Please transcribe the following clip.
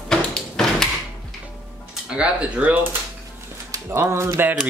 I got the drill and all the batteries.